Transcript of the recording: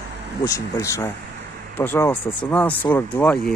Очень большая. Пожалуйста, цена 42 евро.